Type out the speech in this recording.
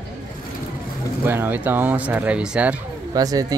Bueno, ahorita vamos a revisar. Pase.